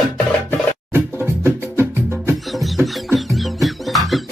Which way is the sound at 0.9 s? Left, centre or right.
Right.